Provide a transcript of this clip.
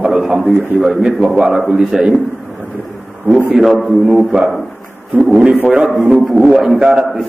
Alhamdulillah yuhyi wa yumiit wa huwa ala kulli syai'in qadir. Ghufirat dzunubahu. Ghufirat dzunubuhu wa in kanat.